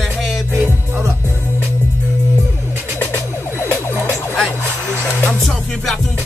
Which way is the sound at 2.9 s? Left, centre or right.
Left.